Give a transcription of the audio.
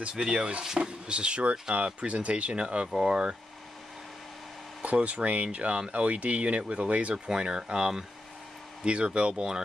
This video is just a short presentation of our close range LED unit with a laser pointer. These are available on our